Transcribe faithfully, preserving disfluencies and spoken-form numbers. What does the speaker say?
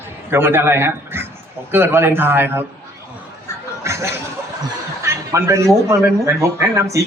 เกิดวันอะไรฮะ ผมเกิดวาเลนไทน์ครับ มันเป็นมุก มันเป็นมุก เป็นมุกแนะนำสี